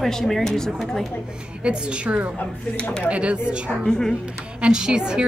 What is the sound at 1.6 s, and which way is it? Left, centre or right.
A woman's voice, right.